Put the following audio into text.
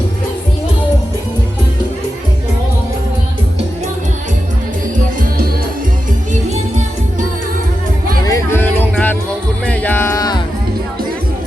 ตรงนี้คือโรงทานของคุณแม่ยา